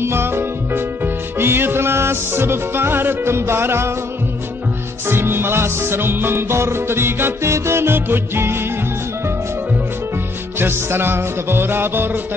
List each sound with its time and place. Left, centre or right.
0.0 s music: right
5.0 s music: right
10.6 s music: right